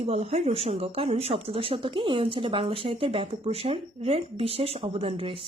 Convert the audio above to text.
বলা হয় রোসাঙ্গ, কারণ সপ্তদশ শতকে এই অঞ্চলে বাংলা সাহিত্যের ব্যাপক প্রসারের বিশেষ অবদান রয়েছে।